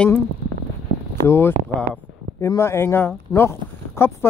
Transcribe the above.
Eng. So ist brav. Immer enger. Noch Kopf.